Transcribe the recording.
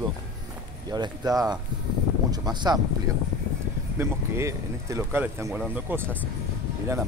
Y ahora está mucho más amplio. Vemos que en este local están guardando cosas. Mirá la